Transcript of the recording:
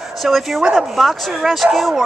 So if you're with a boxer rescue or